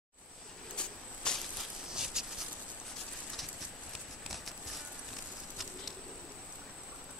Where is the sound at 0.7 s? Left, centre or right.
Centre.